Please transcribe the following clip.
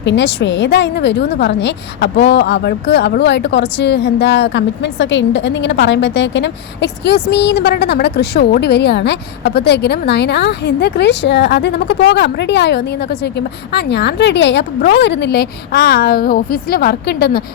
പിന്നെ ശ്വേത ഇന്ന് വരുമെന്ന് പറഞ്ഞേ. അപ്പോൾ അവളുമായിട്ട് കുറച്ച് എന്താ കമ്മിറ്റ്മെൻറ്റ്സ് ഒക്കെ ഉണ്ട് എന്നിങ്ങനെ പറയുമ്പോഴത്തേക്കിനും എക്സ്ക്യൂസ് മീ എന്ന് പറഞ്ഞിട്ട് നമ്മുടെ കൃഷ് ഓടി വരികയാണ്. അപ്പോഴത്തേക്കിനും നയന, ആ എന്താ കൃഷ്, അതെ നമുക്ക് പോകാം, റെഡി ആയോ നീ എന്നൊക്കെ ചോദിക്കുമ്പോൾ ആ ഞാൻ റെഡിയായി, അപ്പോൾ ബ്രോ വരുന്നില്ലേ, ആ ഓഫീസിൽ വർക്ക് ഉണ്ടെന്ന്.